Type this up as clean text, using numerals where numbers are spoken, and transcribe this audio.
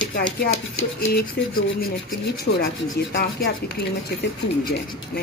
करके आप इसको 1 से 2 मिनट के लिए छोड़ा कीजिए ताकि आपकी क्रीम अच्छे से फूल जाए।